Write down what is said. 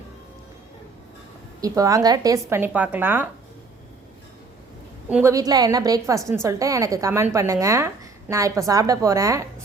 இப்போ வாங்க டேஸ்ட் பண்ணி பார்க்கலாம். உங்கள் வீட்டில் என்ன பிரேக்ஃபாஸ்ட்டுன்னு சொல்லிட்டு எனக்கு கமெண்ட் பண்ணுங்கள். நான் இப்போ சாப்பிட போகிறேன்.